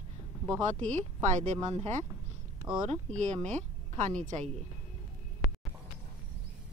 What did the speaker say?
बहुत ही फ़ायदेमंद है और ये हमें खानी चाहिए।